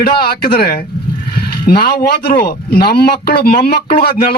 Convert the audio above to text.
ಗಿಡ ಹಾಕಿದ್ರೆ ನಾವು ಹೋದ್ರು ನಮ್ಮ ಮಕ್ಕಳು ಮೊಮ್ಮಕ್ಕಳು ಅದನ್ನೆಲ್ಲ.